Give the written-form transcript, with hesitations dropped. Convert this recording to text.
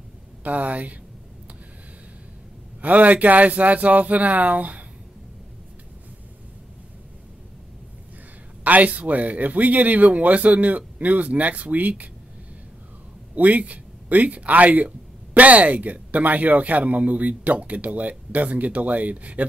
Bye. Alright guys, that's all for now. I swear, if we get even worse news next week, I beg the My Hero Academia movie doesn't get delayed. If